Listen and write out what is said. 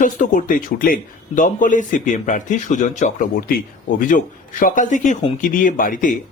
আশ্বস্ত করতে ছুটলেন দমকলে সিপিএম প্রার্থী সুজন চক্রবর্তী। অভিযোগ, সকাল থেকে হুমকি দিয়ে বাড়িতে